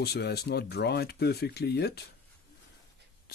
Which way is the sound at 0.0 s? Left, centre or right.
Left.